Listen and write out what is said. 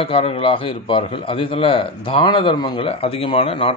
காரர்களாக இருப்பார்கள். அதே போல் தான தர்மங்களை அதிகமான